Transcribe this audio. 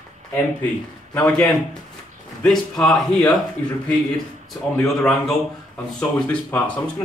MP. Now again, this part here is repeated on the other angle, and so is this part. So I'm just going